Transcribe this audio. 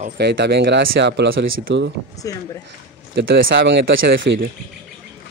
Ok, está bien, gracias por la solicitud. Siempre. Ustedes saben, esto es HD Film.